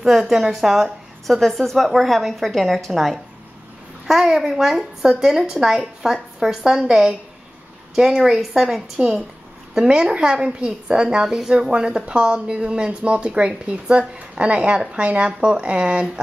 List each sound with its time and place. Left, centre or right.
0.0 s a woman's voice: centre
8.2 s speech: centre
9.8 s a woman's voice: centre